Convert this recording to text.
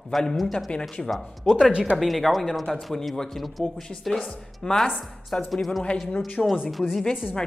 Vale muito a pena ativar. Outra dica bem legal, ainda não está disponível aqui no Poco X3, mas está disponível no Redmi Note 11. Inclusive, esse